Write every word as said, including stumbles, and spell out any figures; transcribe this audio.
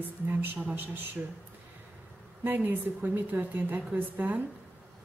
Nem savas eső. Megnézzük, hogy mi történt eközben.